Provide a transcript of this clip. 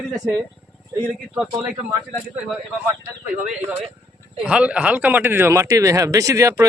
এইগুলো কি তলে একটু মাটি লাগে তো, এভাবে মাটি লাগে তো, এইভাবে এইভাবে। হালকা মাটি দিতে হবে, মাটি হ্যাঁ বেশি দেওয়ার।